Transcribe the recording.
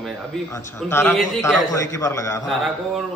में अभी। अच्छा, उनकी एज ही क्या है? को एक ही बार लगाया था। तारा को और।